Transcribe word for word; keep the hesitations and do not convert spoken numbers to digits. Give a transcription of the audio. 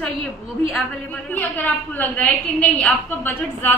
चाहिए वो भी अवेलेबल है। अगर आपको लग रहा है कि नहीं आपका बजट ज़्यादा।